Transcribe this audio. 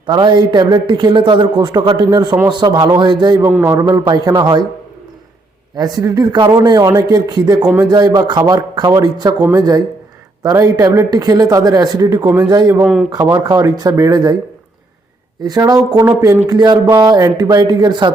তারা এই ট্যাবলেটটি খেলে তাদের কোষ্ঠকাঠিন্যের সমস্যা ভালো হয়ে যায় এবং নর্মাল পায়খানা হয়। অ্যাসিডিটির কারণে অনেকের খিদে কমে যায় বা খাবার খাওয়ার ইচ্ছা কমে যায়, তারা এই ট্যাবলেটটি খেলে তাদের অ্যাসিডিটি কমে যায় এবং খাবার খাওয়ার ইচ্ছা বেড়ে যায়। এছাড়াও কোনো পেনকিলার বা অ্যান্টিবায়োটিকের সাথে।